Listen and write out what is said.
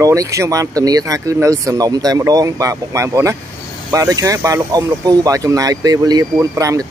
នេះខ្ញុំបានធានាថាគឺនៅសនំតែម្ដងបាទពុកម៉ែបងប្អូនណាបាទដូច្នេះបាទលោកអ៊ំលោកពូបាទចំណាយពេលវេលា4 5នា